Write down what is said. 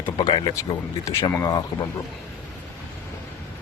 Itong pagkain, let's go. Dito siya, mga kabrombrom.